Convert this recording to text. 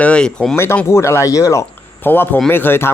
เลย ผมไม่ต้องพูดอะไรเยอะหรอก เพราะว่าผมไม่เคยทำ